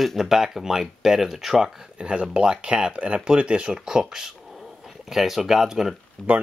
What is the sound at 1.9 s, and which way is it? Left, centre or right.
Speech, right.